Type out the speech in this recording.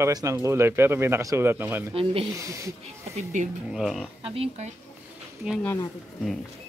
Pares ng kulay, pero may nakasulat naman eh. Hindi. Pati bib. Oo. Sabi yung cart. Tingnan nga natin.